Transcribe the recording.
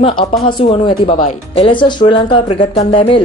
අපහසු වනු ඇති බවයි. එලෙස ශ්‍රී ලංකා ක්‍රිකට් කණ්ඩායමේ.